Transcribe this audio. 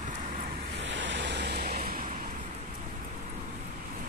(no speech)